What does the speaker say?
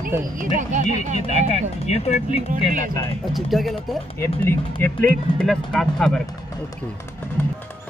ये धागा, ये तो एप्लिक कहलाता है। अच्छा, क्या कहलाता है? Applique, applique plus kantha work. Okay.